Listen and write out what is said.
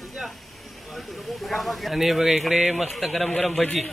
आणि हे बघा, इकडे मस्त गरम गरम भजी.